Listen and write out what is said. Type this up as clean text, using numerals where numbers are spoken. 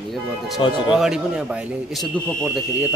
गर्दैछ। अगाडि पनि अब भाइले यसो दुःख पर्दाखेरि यता।